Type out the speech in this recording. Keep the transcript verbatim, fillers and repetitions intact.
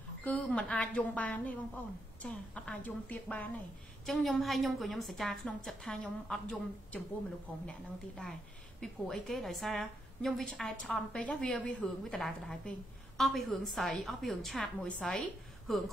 គឺមិនអាចយំបានទេបងប្អូនចាអត់អាចយំទៀតបានទេអញ្ចឹងខ្ញុំហើយខ្ញុំក៏ខ្ញុំសច្ចាក្នុងចិត្តថាខ្ញុំអត់យំចំពោះមនុស្សប្រុសម្នាក់ហ្នឹងទៀតដែរពីព្រោះអីគេដោយសារខ្ញុំវាឆ្អែតឆ្អន់ពេកវាវារឿងវាដដែលដដែលពេកអស់ពីរឿងស្រីអស់ពីរឿងឆាតមួយស្រីរឿង។